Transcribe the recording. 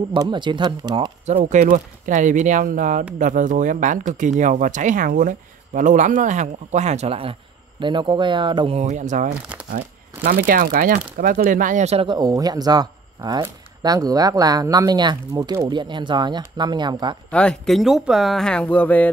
Nút bấm ở trên thân của nó rất ok luôn. Cái này thì bên em đợt vừa rồi em bán cực kỳ nhiều và cháy hàng luôn đấy. Và lâu lắm nó hàng có hàng trở lại này. Đây nó có cái đồng hồ hẹn giờ này. Đấy, 50k một cái nhá. Các bác cứ lên mã nha, sẽ là cái ổ hẹn giờ. Đấy, đang gửi bác là 50.000 một cái ổ điện hẹn giờ nhá, 50.000 một cái. Đây, kính lúp hàng vừa về.